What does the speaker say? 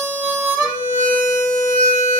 (no speech)